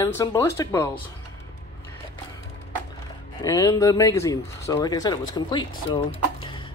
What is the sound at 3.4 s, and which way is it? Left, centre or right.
Speech, centre.